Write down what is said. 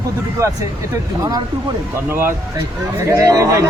কতটুকু আছে এটা একটু বলুন। ধন্যবাদ।